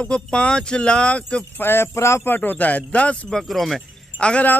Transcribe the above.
आपको 5 लाख प्रॉफिट होता है 10 बकरों में। अगर आप।